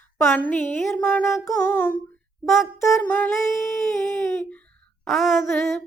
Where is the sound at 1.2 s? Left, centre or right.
Left.